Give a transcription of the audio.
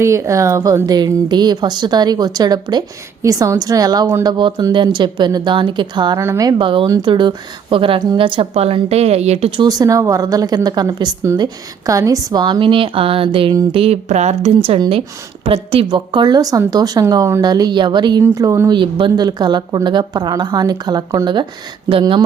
అదేంటి ఫస్ట్ తారీఖు వచ్చేటప్పుడే ఈ సంవత్సరం ఎలా ఉండబోతుంది అని చెప్పాను. దానికి కారణమే భగవంతుడు. ఒక రకంగా చెప్పాలంటే ఎటు చూసినా వరదల కింద కనిపిస్తుంది. కానీ స్వామిని అదేంటి ప్రార్థించండి. ప్రతి ఒక్కళ్ళు సంతోషంగా ఉండాలి. ఎవరి ఇంట్లోనూ ఇబ్బందులు కలగకుండా, ప్రాణహాని కలగకుండా గంగమ్మ.